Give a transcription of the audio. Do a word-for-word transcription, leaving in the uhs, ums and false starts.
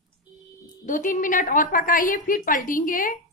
दो तीन मिनट और पकाइए, फिर पलटेंगे।